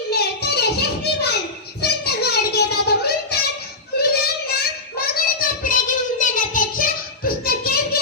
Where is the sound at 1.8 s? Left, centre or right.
Left.